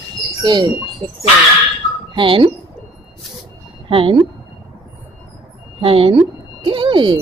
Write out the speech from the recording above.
Good. Good girl. Hand. Hand. Hand. Good.